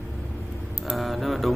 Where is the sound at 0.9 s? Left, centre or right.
Centre.